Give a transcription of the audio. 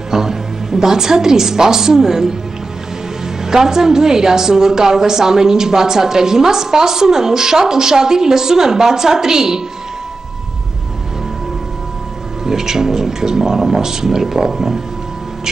Ան։ Բացատրի, սպասում եմ։ Կարծեմ դու էիր ասում, որ կարող ես ամեն ինչ բացատրել։ Հիմա սպասում եմ ու շատ ուշադիր լսում եմ, բացատրի։ Ես չեմ ուզում քեզ մանրամասնությունները պատմեմ։